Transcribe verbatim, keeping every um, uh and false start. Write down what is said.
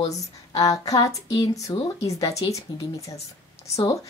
Was uh, cut into is thirty-eight millimeters. So.